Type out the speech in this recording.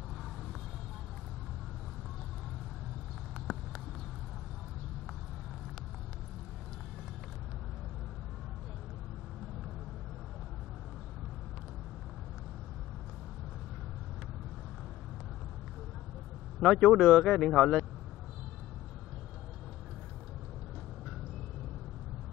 Nói chú đưa cái điện thoại lên.